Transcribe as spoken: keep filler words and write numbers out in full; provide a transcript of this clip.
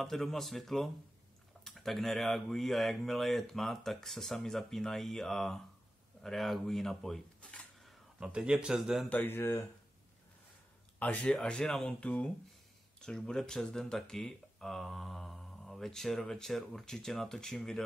Máte doma světlo, tak nereagují a jakmile je tma, tak se sami zapínají a reagují na pohyb. No teď je přes den, takže až je, až je na montu, což bude přes den taky, a večer, večer určitě natočím video.